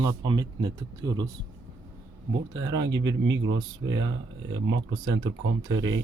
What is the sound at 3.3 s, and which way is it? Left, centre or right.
Speech, right.